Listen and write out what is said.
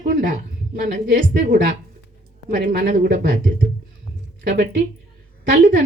లేకుండా మనం చేస్తే కూడా మరి మనది కూడా బాధ్యత. కాబట్టి తల్లిదండ్రులు.